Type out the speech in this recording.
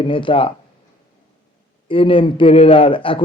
নেতা এন.এম. পেরেরার।